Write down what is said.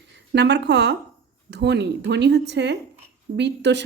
Number খ, ধ্বনি। ধ্বনি হচ্ছে বৃত্ত।